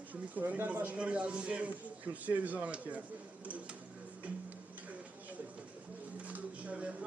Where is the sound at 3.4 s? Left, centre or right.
Right.